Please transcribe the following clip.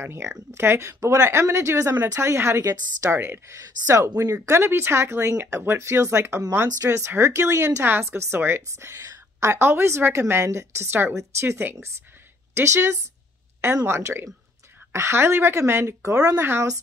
Here, okay? But what I am going to do is I'm going to tell you how to get started. So when you're going to be tackling what feels like a monstrous Herculean task of sorts, I always recommend to start with two things: dishes and laundry. I highly recommend go around the house.